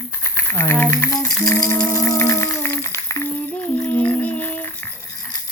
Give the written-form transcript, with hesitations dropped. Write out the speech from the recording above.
আর না চোখ ফিরিয়ে।